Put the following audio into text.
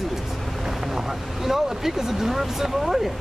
is. You know, a pig is a derivative of a ram.